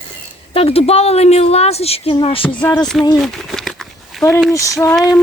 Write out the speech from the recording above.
Так, додали міласочки наші. Зараз ми її перемішаємо.